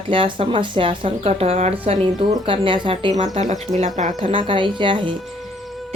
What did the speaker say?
समस्या, संकट, अडचणी दूर करण्यासाठी माता लक्ष्मीला प्रार्थना करायची आहे.